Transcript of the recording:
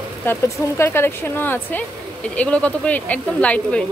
তারপর ঝুমকার কালেকশনও আছে। এগুলো কত করে? একদম লাইট ওয়েট।